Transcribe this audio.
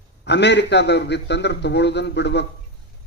ಅಮೇರಿಕಾದವ್ರದ್ದು ಇತ್ತಂದ್ರೆ ತಗೊಳ್ಳೋದನ್ನ ಬಿಡ್ಬೇಕು.